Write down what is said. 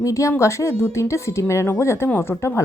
Medium গ্যাসে 2-3টে city মেরে নেবো যাতে মটরটা ভালো।